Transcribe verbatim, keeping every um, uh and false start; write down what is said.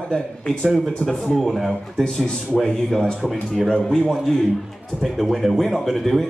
Then it's over to the floor now. This is where you guys come into your own. We want you to pick the winner. We're not going to do it.